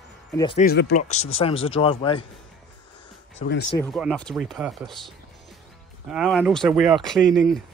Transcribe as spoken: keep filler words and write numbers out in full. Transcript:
And yes, these are the blocks, the same as the driveway. So we're gonna see if we've got enough to repurpose. And also we are cleaning.